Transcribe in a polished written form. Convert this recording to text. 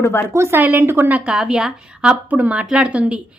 వరకు సైలెంట్కున్న కావ్య అప్పుడు మాట్లాడుతుంది.